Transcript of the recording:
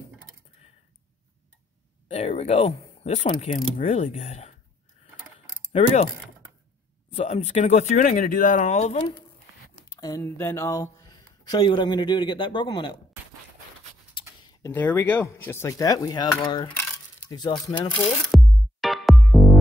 There we go. This one came really good. There we go. So I'm just going to go through and I'm going to do that on all of them. And then I'll show you what I'm going to do to get that broken one out. And there we go. Just like that, we have our exhaust manifold.